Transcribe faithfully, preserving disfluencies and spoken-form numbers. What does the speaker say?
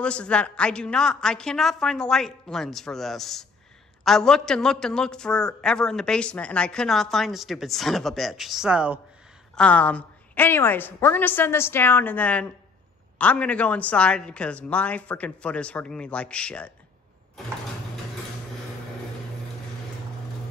This is that I do not, I cannot find the light lens for this. I looked and looked and looked forever in the basement, and I could not find the stupid son of a bitch. So, um, anyways, we're gonna send this down, and then I'm gonna go inside because my freaking foot is hurting me like shit.